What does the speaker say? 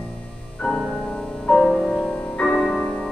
(no speech)